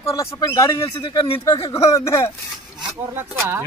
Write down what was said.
4 ಲಕ್ಷ ರೂಪಾಯಿ ಗಾಡಿ ನಿಲ್ಸಿದ್ದಕ್ಕೆ ನಿಂತ್ಕೊಂಡು ಬಂದೆ. 4.5 ಲಕ್ಷ.